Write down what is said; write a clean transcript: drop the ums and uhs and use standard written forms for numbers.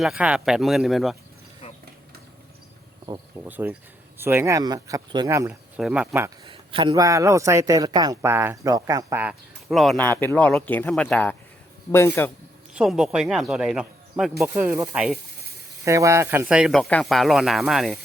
ราคา80,000นี่แม่นบ่ ครับ โอ้โหสวยสวยงามครับสวยงามเลยสวยมากมากๆคันว่าเราใส่แต่ก้างปลาดอกก้างปลาล้อหน้าเป็นล้อรถเก๋งธรรมดา เบิ่งกับทรงบ่ค่อยงามตัวใดเนาะมันก็บ่คือรถไถ แต่ว่าคันใส่ดอกก้างปลาล้อหน้ามานี่